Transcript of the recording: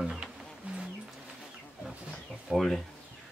Na kukupa pole.